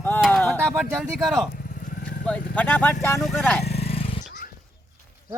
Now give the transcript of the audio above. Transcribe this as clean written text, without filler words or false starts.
ફટાફટ જલ્દી કરો. ફટાફટ ચાલુ કરાય.